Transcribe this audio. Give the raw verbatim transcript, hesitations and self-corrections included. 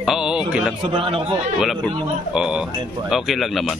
Oo, okay lang. Sobrang ano ko po. Wala po. Yung Oo. Okay lang naman.